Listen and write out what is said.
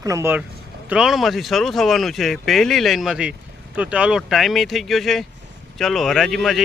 Number 3માંથી શરૂ થવાનું છે, પહેલી લાઇનમાંથી. તો ચાલો, ટાઈમ એ થઈ ગયો છે, ચાલો હરાજીમાં જઈએ.